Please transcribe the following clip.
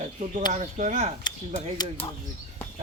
14 28 করে না, তিনবার খাই।